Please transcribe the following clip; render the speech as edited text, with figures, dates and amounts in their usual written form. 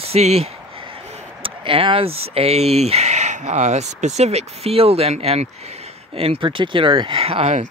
See, as a specific field and in particular